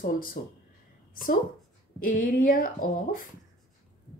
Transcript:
Also. So area of